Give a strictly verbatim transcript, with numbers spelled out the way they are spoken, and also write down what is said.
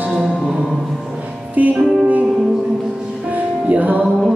我，叮咛我，要。